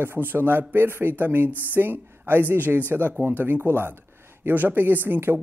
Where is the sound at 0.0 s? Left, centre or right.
Right.